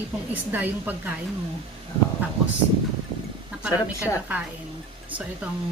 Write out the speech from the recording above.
Tipong isda yung pagkain mo. Tapos, naparami ka ng kain. So, itong